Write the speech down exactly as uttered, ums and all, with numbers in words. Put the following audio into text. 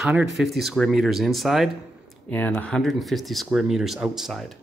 hundred fifty square meters inside and a hundred fifty square meters outside.